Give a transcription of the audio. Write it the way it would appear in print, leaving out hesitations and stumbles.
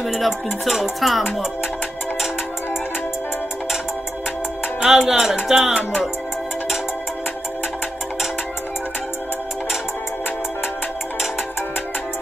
It up until time up. I got a dime up.